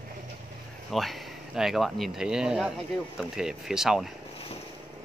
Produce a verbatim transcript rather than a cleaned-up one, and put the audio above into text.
Rồi, đây các bạn nhìn thấy tổng thể phía sau này.